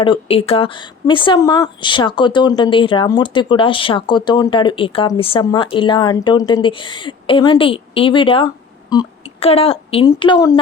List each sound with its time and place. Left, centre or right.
0.0 s a woman's voice: centre